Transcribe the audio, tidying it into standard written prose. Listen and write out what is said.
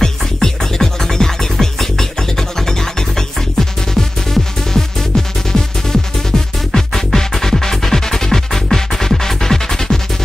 (no speech)